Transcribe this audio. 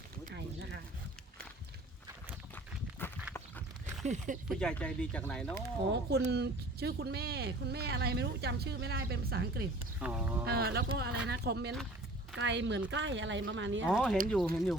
ไก่นะคะ ผู้ใหญ่ใจดีจากไหนเนาะ โอ้คุณชื่อคุณแม่ คุณแม่อะไรไม่รู้จำชื่อไม่ได้เป็นภาษาอังกฤษ อ๋อ เออแล้วก็อะไรนะคอมเมนต์ไกลเหมือนใกล้อะไรประมาณนี้ อ๋อเห็นอยู่เห็นอยู่